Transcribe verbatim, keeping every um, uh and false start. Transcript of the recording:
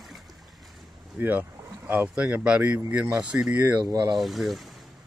Yeah, I was thinking about even getting my C D Ls while I was here.